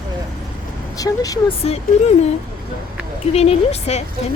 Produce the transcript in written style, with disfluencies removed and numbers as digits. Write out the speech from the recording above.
Çalışması, ürünü güvenilirse.